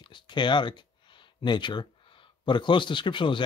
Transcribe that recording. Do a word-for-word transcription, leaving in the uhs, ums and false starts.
chaotic nature, but a close description of those